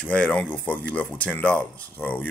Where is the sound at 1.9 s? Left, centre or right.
Left.